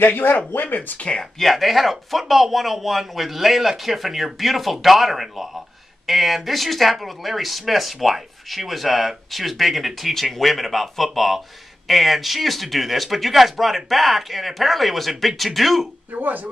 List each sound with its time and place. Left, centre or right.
0.0 s speech: left
0.7 s speech: left
1.4 s speech: centre
16.1 s speech: right